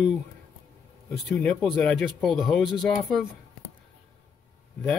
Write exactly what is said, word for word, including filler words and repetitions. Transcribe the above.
Those two nipples that I just pulled the hoses off of, that.